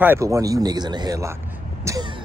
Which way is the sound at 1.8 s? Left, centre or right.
Centre.